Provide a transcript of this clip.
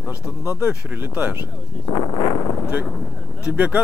Потому что на демпфере летаешь. Тебе